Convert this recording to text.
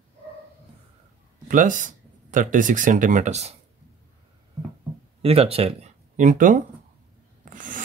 plus 36 centimetres ఇది cut చేయాలి into.